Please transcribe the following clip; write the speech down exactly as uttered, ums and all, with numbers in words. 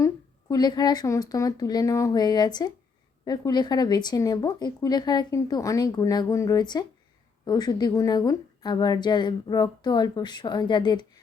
কুলেখাড়া সমস্ত আমার তুলে নেওয়া হয়ে গেছে। এবার কুলেখাড়া বেছে নেব। এই কুলেখাড়া কিন্তু অনেক গুণাগুণ রয়েছে, ঔষধি গুণাগুণ। আবার যা রক্ত অল্প যাদের।